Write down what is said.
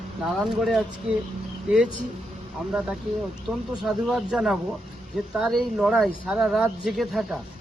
নারায়ণগড়ে আজকে পেয়েছি। আমরা তাকে অত্যন্ত সাধুবাদ জানাবো যে তার এই লড়াই, সারা রাত জেগে থাকা।